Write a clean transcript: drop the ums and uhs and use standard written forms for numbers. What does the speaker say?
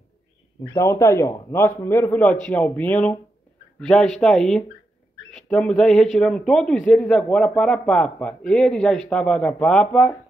Então tá aí, ó. Nosso primeiro filhotinho albino já está aí. Estamos aí retirando todos eles agora para a papa. Ele já estava na papa.